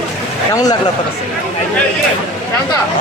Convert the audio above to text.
কেমন লাগলো আপনার কাছে?